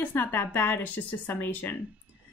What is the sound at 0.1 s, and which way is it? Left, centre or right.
A woman's voice, left.